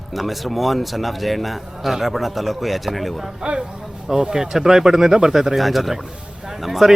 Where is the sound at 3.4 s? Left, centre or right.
Right.